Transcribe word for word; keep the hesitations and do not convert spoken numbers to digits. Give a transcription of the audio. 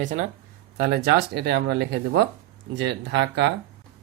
হয়েছে না? তাহলে জাস্ট এটা আমরা লিখে দেব যে ঢাকা।